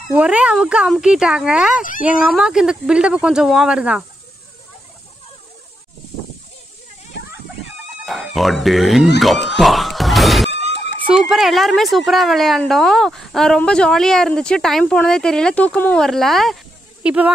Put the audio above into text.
ஒரே அமுக்கு அமுக்கிட்டாங்க. எங்கள் அம்மாவுக்கு இந்த பில்டப் கொஞ்சம் ஓவர் தான். அடேங்கப்பா. சூப்பராக எல்லாருமே சூப்பராக விளையாண்டோம். ரொம்ப ஜாலியாக இருந்துச்சு. டைம் போனதே தெரியல, தூக்கமும் வரல. இப்போ.